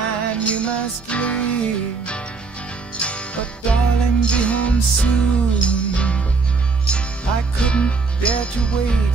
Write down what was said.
You must leave, but darling, be home soon. I couldn't bear to wait.